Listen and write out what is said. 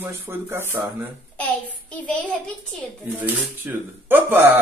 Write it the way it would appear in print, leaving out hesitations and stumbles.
Mas foi do Catar, né? É, e veio repetido. E veio repetido. Opa!